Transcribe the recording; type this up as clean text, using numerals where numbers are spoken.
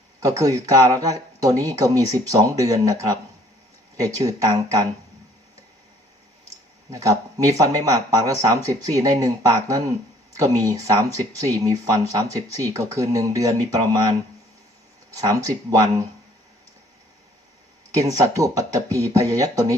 ก็คือการะตัวนี้ก็มี 12 เดือนนะครับ เรียกชื่อต่างกัน นะครับมีฟันไม่มากปากละ30ซี่ในหนึ่งปากนั้นก็มี30ซี่มีฟัน30ซี่ก็คือ1เดือนมีประมาณ30วัน กินสัตว์ทั่วปัตตภีพญายักษ์ตัวนี้